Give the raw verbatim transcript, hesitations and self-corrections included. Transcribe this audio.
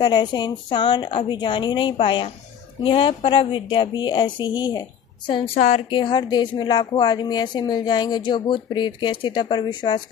तरह से इंसान अभी जान ही नहीं पाया। यह पराविद्या भी ऐसी ही है। संसार के हर देश में लाखों आदमी ऐसे मिल जाएंगे जो भूत प्रेत के अस्तित्व पर विश्वास।